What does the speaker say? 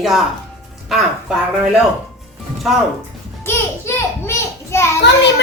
ก็ ฝากหน่อยเร็ว ช่อง กิชิมิแช ก็มี